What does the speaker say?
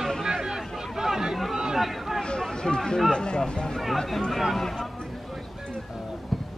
2-2 at Southampton.